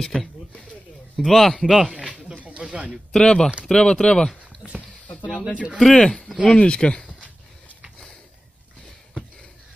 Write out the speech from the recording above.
Два, да. Це по бажанню. Треба, треба, треба. Три. Умничка.